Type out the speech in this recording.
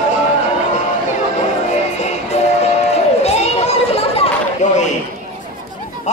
全員ゴールしました。 4位。